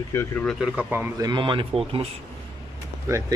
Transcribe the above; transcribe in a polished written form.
Gözüküyor. Kürbüratör kapağımız, emme manifoldumuz. Ve.